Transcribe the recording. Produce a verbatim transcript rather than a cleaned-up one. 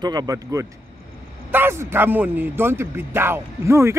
Talk about God. That's come on, don't be down. No, you.